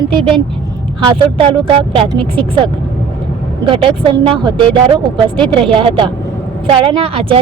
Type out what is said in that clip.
બેન, હાંસોટ તાલુકા પ્રાથમિક શિક્ષક ઘટક સંઘના હોદ્દેદારો ઉપસ્થિત રહ્યા હતા. શાળાના આચાર્ય.